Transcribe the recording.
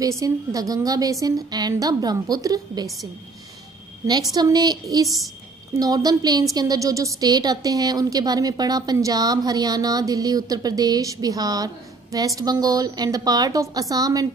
Basin, the Ganga basin and the Brahmaputra basin. Next हमने इस northern plains के अंदर जो जो स्टेट आते हैं उनके बारे में पढ़ा, Punjab, Haryana, Delhi, Uttar Pradesh, Bihar, West Bengal and the part of Assam and।